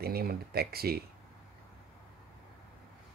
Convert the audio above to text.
Ini mendeteksi.